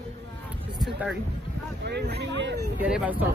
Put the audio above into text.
It's 2:30. Are they running yet? Yeah, they about to start.